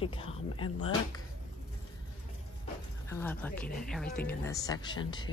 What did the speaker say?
To come and look. I love looking at everything in this section too.